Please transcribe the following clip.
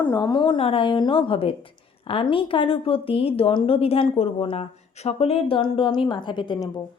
নমো নারায়ণ ভবেত। আমি কারুর প্রতি দণ্ডবিধান করব না, সকলের দণ্ড আমি মাথা পেতে নেব।